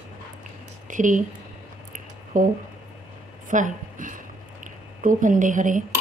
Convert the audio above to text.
3 4 5, 2 फंदे हरे।